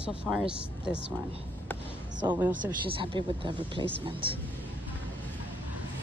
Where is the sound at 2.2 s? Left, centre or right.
Centre.